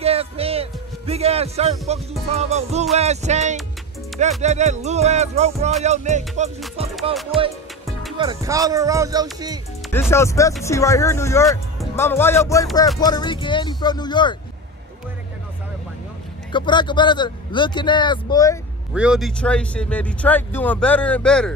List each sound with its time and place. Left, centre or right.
0.0 s speech: centre
4.4 s music: centre
6.8 s speech: centre
7.3 s speech: centre
8.2 s speech: centre
9.9 s speech: centre
16.5 s speech: centre
18.9 s speech: centre